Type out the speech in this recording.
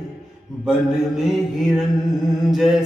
बन में हिरन जैसे।